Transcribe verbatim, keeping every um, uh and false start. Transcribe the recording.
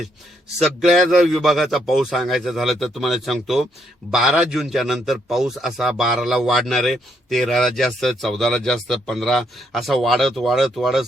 सगळ्या जर विभागाचा पाऊस सांगायचा झाला तर तुम्हाला सांगतो, बारा जूनच्या नंतर पाऊस असा बाराला वाढणार आहे, तेराला जास्त, चौदाला जास्त, पंधरा असा वाढत वाढत वाढत.